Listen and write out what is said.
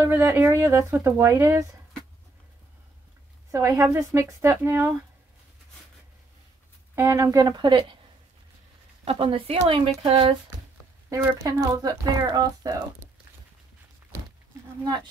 Over that area, that's what the white is. So I have this mixed up now, and I'm going to put it up on the ceiling because there were pinholes up there also. I'm not